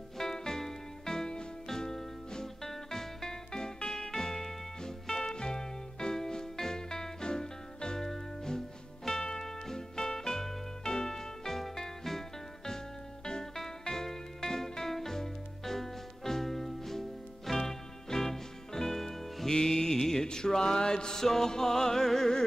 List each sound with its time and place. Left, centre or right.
0.2 s music: centre
19.5 s music: centre